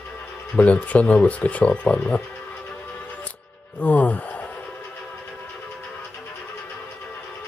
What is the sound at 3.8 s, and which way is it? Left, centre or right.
Speech, left.